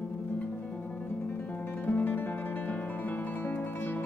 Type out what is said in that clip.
(no speech)